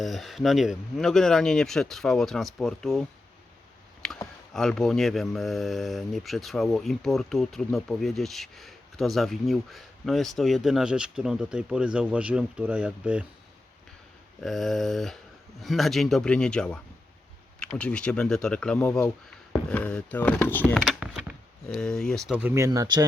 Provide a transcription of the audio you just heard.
No nie wiem, no generalnie nie przetrwało transportu, albo nie wiem, nie przetrwało importu, trudno powiedzieć, kto zawinił. No jest to jedyna rzecz, którą do tej pory zauważyłem, która jakby na dzień dobry nie działa. Oczywiście będę to reklamował. Teoretycznie jest to wymienna część.